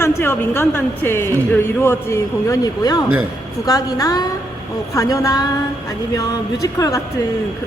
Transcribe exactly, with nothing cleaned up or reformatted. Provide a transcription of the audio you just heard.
단체와 민간단체로 이루어진 공연이고요. 네. 국악이나 어, 관현악 아니면 뮤지컬 같은.